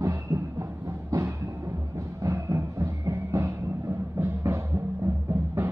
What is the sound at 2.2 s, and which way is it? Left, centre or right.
Music, right.